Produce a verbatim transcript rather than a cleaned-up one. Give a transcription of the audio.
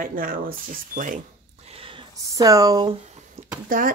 Right now it's just plain. So that.